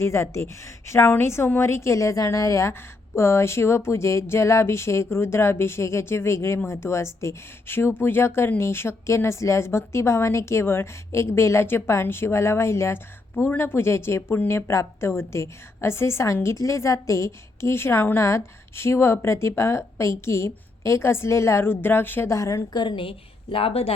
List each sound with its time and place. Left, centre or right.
0.0 s speech: left
22.3 s speech: left
22.7 s a woman's voice: left